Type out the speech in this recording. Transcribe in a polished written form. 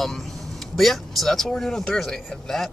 But yeah, so that's what we're doing on Thursday, and that